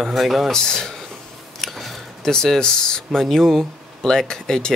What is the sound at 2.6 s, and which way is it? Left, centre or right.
Speech, centre.